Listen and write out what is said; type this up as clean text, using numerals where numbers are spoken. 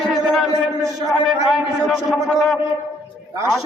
জেলা বিএনপির সাবেক আইন বিষয়ক সম্পাদক।